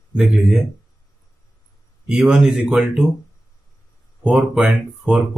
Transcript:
देख लीजिए, E1 is equal to 4.44।